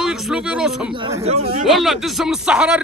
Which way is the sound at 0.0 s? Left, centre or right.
Centre.